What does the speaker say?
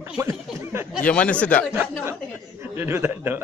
Yang mana sedap? Dua-dua tak nak.